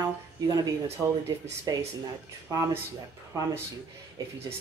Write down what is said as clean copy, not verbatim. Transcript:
You're going to be in a totally different space. And I promise you, if you just